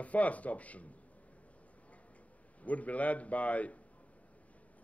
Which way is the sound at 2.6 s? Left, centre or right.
Left.